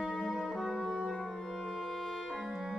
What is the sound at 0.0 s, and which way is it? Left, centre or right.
Music, centre.